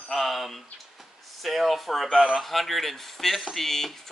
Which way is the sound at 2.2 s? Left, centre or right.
Centre.